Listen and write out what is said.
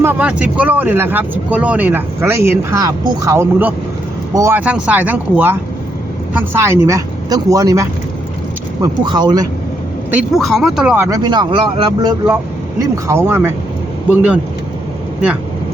มาประมาณ 10 กิโลนี่แหละครับ 10 กิโลนี่แหละก็เลยเห็นภาพภูเขามึงดู บ่ว่าทั้งซ้ายทั้งขวา ทั้งซ้ายนี่ไหมทั้งขวานี่ไหม เหมือนภูเขาไหม ติดภูเขามาตลอดไหมพี่น้องเลาะริมเขามาไหมเบื้องเดิน เนี่ย